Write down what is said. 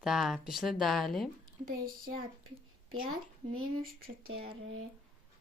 Так, пішли далі. 55 мінус 4.